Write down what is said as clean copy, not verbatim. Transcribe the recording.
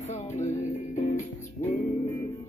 Call it. It's worth.